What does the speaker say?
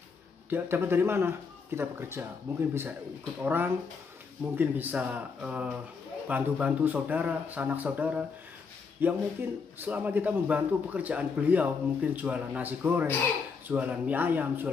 Dia dapat dari mana? Kita bekerja, mungkin bisa ikut orang, mungkin bisa bantu-bantu saudara, sanak saudara, yang mungkin selama kita membantu pekerjaan beliau, mungkin jualan nasi goreng, jualan mie ayam, jualan.